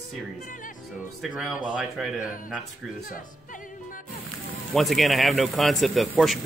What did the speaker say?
Series. So stick around while I try to not screw this up. Once again, I have no concept of portion.